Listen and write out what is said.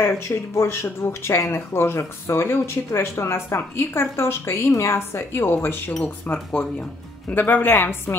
Чуть больше 2 чайных ложек соли, учитывая, что у нас там и картошка, и мясо, и овощи, лук с морковью. Добавляем смесь.